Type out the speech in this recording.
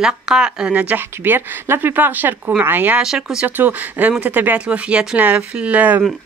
لقى نجاح كبير. La plupart شاركوا معايا، شاركوا surtout متتبعات الوفيات في.